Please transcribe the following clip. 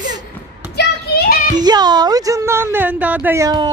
Çok iyi. Ya ucundan döndü Ada ya.